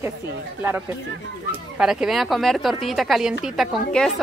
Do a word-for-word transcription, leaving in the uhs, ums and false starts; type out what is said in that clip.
Que sí, claro que sí. Para que vengan a comer tortillita calientita con queso.